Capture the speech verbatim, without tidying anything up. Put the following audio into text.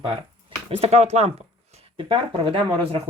Ось така от лампа. Тепер проведемо розрахунок.